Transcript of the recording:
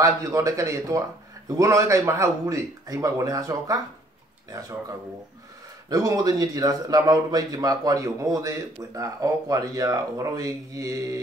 Wathiĩ ũthondeke rĩtwa nĩguo no ĩkaima hau rĩ, haimagwo nĩ hacoka nĩ hacokagwo. Rĩu ũmũthĩ niĩ ndirĩ na maũndũ maingĩ ma kwaria ũmũthĩ, ngwenda o kwaria ũhoro wĩgiĩ.